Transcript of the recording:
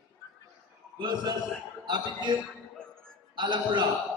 Versus Abhijith Alappuzha.